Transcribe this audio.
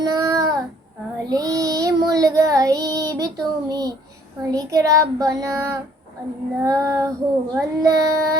আলিমুল গাইব তুমি মালিক রাব্বানা। আল্লাহু আল্লাহ।